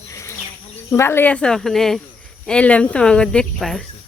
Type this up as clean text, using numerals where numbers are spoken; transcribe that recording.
ভালোই আছো? মানে এলাম তোমাকে দেখবার।